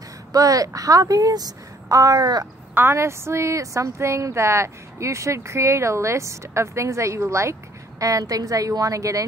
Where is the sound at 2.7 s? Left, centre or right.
Right.